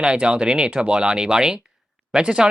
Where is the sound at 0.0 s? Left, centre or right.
Right.